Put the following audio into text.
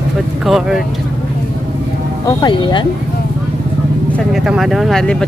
Food court. Okay yan? Saan kita madam? Malibot.